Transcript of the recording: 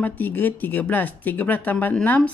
3, 13. 13 tambah 6,